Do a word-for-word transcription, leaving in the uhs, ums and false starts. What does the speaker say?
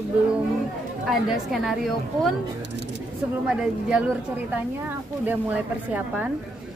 Sebelum ada skenario pun, sebelum ada jalur ceritanya, aku udah mulai persiapan.